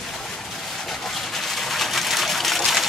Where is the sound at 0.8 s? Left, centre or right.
Centre.